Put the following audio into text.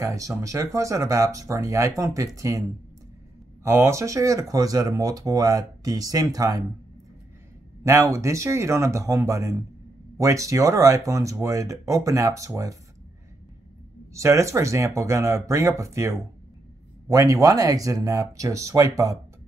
Guys, so I'm going to show you close out of apps for any iPhone 15. I'll also show you how to close out of multiple at the same time. Now, this year you don't have the home button, which the older iPhones would open apps with. So this, for example, gonna bring up a few. When you want to exit an app, just swipe up.